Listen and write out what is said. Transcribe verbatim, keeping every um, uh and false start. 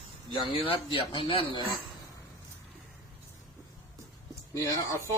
อย่างนี้นะครับเหยียบให้แน่นเลยครับ นี่นะเอาโซ่